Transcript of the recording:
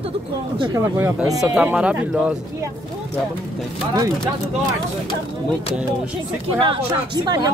Aquela goiaba. Essa tá maravilhosa. Goiaba não tem. Não tem hoje. Gente, aqui na Jardim Maria.